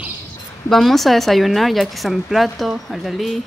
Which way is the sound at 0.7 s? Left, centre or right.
Centre.